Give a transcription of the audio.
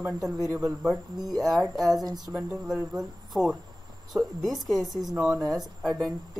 Variable, but we add as instrumental variable 4. So this case is known as